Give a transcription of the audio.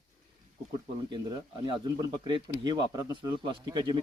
कुक्कुटपालन केंद्र आणि अजून पण बकरे आहेत, पण हे वापरात नसलेलं प्लास्टिक आहे जे मी.